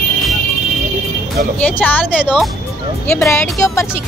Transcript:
ये चार दे दो. ये ब्रेड के ऊपर.